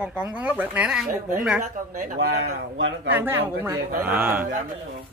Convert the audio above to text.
Còn con lóc đực nè, nó ăn bụng bụng nè. Qua nó ăn thấy ăn bụng nè. À.